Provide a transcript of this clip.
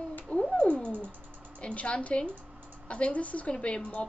Ooh, enchanting. I think this is going to be a mob.